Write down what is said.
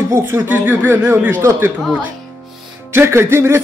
Bog, curi, ti si bio bijen, nema mi šta te pomoći. Čekaj, ti mi reci.